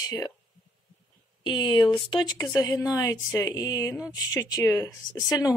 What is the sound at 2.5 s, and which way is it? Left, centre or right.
Speech, left.